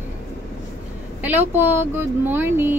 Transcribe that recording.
Hello po, good morning.